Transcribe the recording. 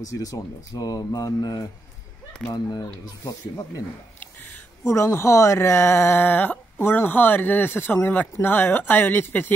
Å si det sånn, da. Så, men resultatet kunne vært mindre. Hvordan har denne sesongen vært? Den er jo litt spesiell.